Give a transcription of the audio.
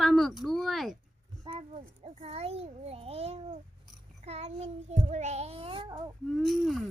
ลาหมึกด้วย ปลาหมึกเขาหิวแล้ว เขามันหิวแล้ว อืม